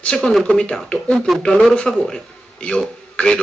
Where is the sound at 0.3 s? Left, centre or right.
Centre.